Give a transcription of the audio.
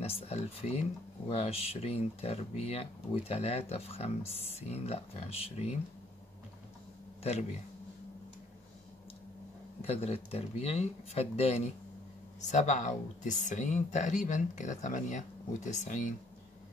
2020 تربيع و3 في 50، لأ في 20 تربيع، جذر التربيعي، فاداني 97 تقريبا كده، 98.